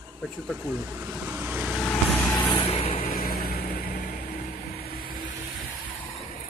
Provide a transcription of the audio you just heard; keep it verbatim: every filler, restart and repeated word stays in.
Хочу такую.